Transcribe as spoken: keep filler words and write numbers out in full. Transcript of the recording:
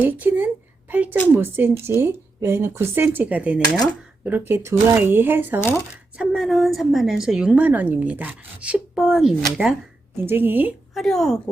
키는 팔 점 오 센티미터, 이 아이는 구 센티미터가 되네요. 이렇게 두 아이 해서 삼만 원, 삼만 원에서 육만 원입니다. 십 번입니다. 굉장히 화려하고.